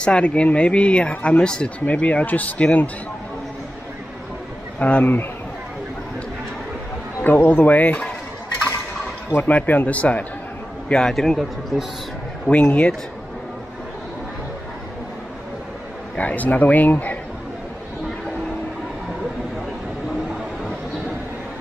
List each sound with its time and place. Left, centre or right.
0.0 s speech: centre
4.7 s speech: left
7.2 s speech: left
9.4 s speech: left
10.9 s speech: centre
12.4 s speech: left
16.2 s speech: left